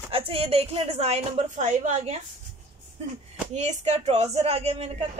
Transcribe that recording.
अच्छा ये देख लें, डिज़ाइन नंबर 5 आ गया। ये इसका ट्राउज़र आ गया। मैंने कहा।